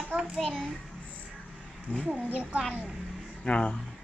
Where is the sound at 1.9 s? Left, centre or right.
Left.